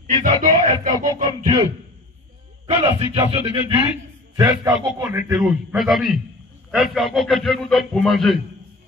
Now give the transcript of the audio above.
Ils adorent escargot comme Dieu. Quand la situation devient dure, c'est escargot qu'on interroge. Mes amis, escargot que Dieu nous donne pour manger.